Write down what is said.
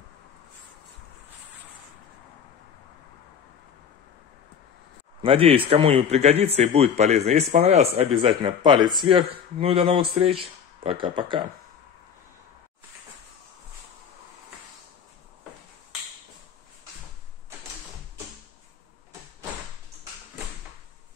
Надеюсь, кому-нибудь пригодится и будет полезно. Если понравилось, обязательно палец вверх. Ну и до новых встреч. Пока-пока.